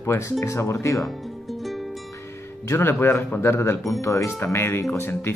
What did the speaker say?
Pues es abortiva. Yo no le voy a responder desde el punto de vista médico, científico.